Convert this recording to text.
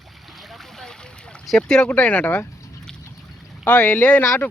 చెప్తిరకుండా అయినటవా? లేదు నాటు.